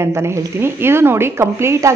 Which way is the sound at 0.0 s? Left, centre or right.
Right.